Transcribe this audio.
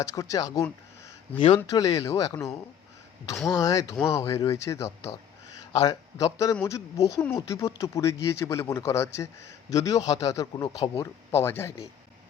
কাজ করছে। আগুন নিয়ন্ত্রণে এলেও এখনও ধোঁয়ায় ধোঁয়া হয়ে রয়েছে দপ্তর। আর দপ্তরে মজুদ বহু নথিপত্র পুড়ে গিয়েছে বলে মনে করা হচ্ছে, যদিও হতাহতের কোনো খবর পাওয়া যায়নি।